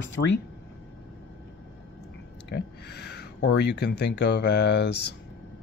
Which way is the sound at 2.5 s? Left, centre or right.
Left.